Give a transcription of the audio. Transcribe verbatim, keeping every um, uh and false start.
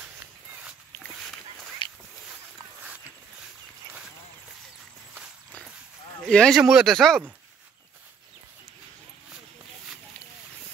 यहीं से मुड़े थे सब।